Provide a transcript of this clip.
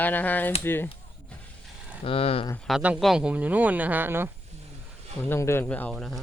นะฮะ FC ขาตั้งกล้องผมอยู่นู่นนะฮะเนาะ ผมต้องเดินไปเอานะฮะ